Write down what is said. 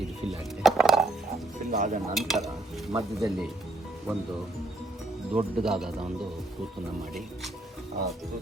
ಇದು ಫಿಲ್ ಆಗಿದೆ. ಫಿಲ್ ಆದ ನಂತರ ಮಧ್ಯದಲ್ಲಿ ಒಂದು ದೊಡ್ಡದಾದ ಒಂದು ತೂತನ್ನು ಮಾಡಿ ಆ.